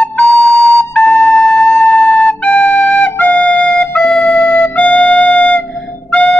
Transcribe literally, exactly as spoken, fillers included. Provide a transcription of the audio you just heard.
(no speech)